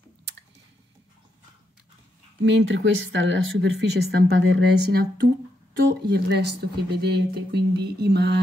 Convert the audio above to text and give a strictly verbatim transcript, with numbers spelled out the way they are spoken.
Mentre questa la superficie è stampata in resina, tutto il resto che vedete, quindi i margini,